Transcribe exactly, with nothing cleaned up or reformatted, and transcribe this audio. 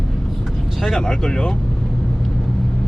차이가 날걸요?